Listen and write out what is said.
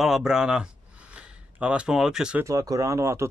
Malá brána, ale aspoň má lepšie svetlo ako ráno a to.